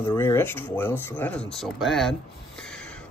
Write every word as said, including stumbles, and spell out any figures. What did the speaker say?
The rare etched foils, so that isn't so bad.